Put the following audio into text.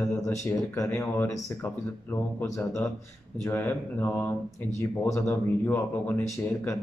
ज़्यादा शेयर करें और इससे काफ़ी लोगों को ज़्यादा जो है ये बहुत ज़्यादा वीडियो आप लोगों ने शेयर करनी।